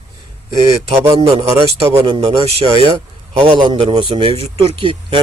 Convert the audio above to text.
Tabandan, araç tabanından aşağıya havalandırması mevcuttur ki her